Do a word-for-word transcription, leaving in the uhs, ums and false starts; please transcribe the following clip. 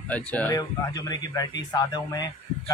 अच्छा। उमरे हज उमरे की वैरायटी सादों में।